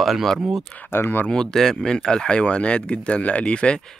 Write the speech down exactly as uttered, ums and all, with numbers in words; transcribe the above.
المرموط. المرموط ده من الحيوانات جدا الأليفة.